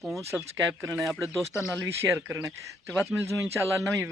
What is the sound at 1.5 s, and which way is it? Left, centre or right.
Speech, left.